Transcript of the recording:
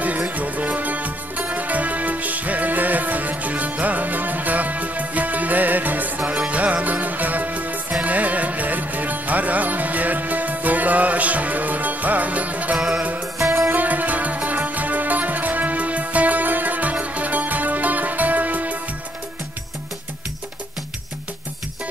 Yolu. Şerefi cüzdanında, ipleri sağ yanında, senelerdir haram yer dolaşıyor kanında.